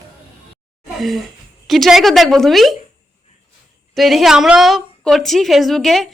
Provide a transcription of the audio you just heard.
কি ট্রাই করে দেখবো তুমি? তো এদিকে আমরাও করছি ফেসবুকে।